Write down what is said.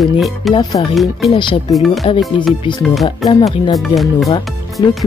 La farine et la chapelure avec les épices Nora, la marinade viande Nora, le